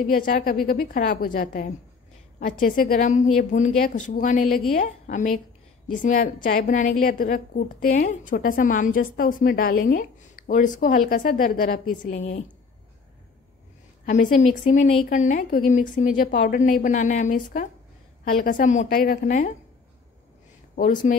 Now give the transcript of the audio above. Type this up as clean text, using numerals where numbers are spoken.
भी अचार कभी कभी ख़राब हो जाता है। अच्छे से गरम ये भुन गया, खुशबू आने लगी है। हम एक जिसमें चाय बनाने के लिए अदरक कूटते हैं, छोटा सा मामजस्ता उसमें डालेंगे और इसको हल्का सा दरदरा पीस लेंगे। हमें इसे मिक्सी में नहीं करना है क्योंकि मिक्सी में जब पाउडर नहीं बनाना है, हमें इसका हल्का सा मोटा ही रखना है। और उसमें।